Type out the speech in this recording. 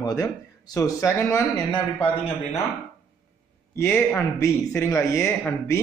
போது. So second one என்ன அப்படி பார்த்தீங்க அப்படின்னா A and B, சரிங்களா? A and B.